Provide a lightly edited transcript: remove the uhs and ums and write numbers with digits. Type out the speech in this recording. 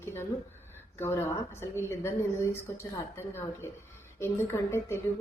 నిఖిలను గౌరవ అసలు వీళ్ళిద్దరిని ఎందుకు తీసుకొచ్చారో అర్థం కావట్లేదు. ఎందుకంటే తెలుగు.